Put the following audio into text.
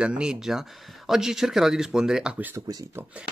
Danneggia? Oggi cercherò di rispondere a questo quesito.